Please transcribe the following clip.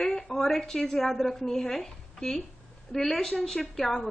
और एक चीज याद रखनी है कि रिलेशनशिप क्या होता।